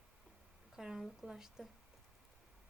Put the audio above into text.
Karanlıklaştı.